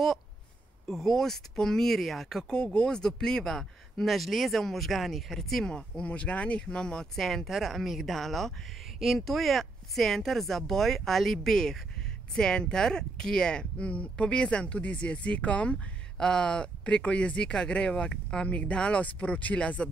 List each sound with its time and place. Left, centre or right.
0.8 s speech: centre